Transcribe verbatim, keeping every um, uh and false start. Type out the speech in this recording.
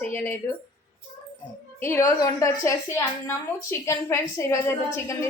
చేయలేదు. ఈరోజు వంట వచ్చేసి అన్నము, చికెన్ ఫ్రెండ్స్. ఈరోజు అయితే చికెన్.